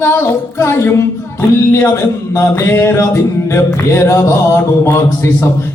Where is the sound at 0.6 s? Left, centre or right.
Left.